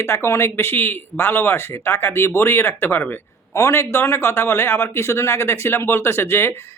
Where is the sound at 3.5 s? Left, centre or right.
Left.